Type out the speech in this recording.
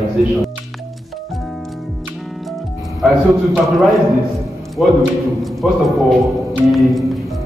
Alright, so to factorize this, what do we do? First of all, we